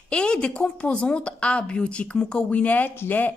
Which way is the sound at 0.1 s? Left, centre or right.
Centre.